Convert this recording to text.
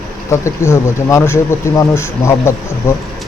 তাতে কি হইব যে মানুষের প্রতি মানুষ মহব্বত করব।